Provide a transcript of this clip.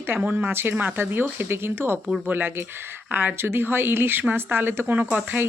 তেমন মাছের মাথা দিয়েও খেতে কিন্তু অপূর্ব লাগে। আর যদি হয় ইলিশ মাছ তাহলে তো কোনো কথাই।